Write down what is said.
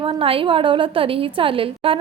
किंवा नाही वाढवलं तरीही चालेल, कारण.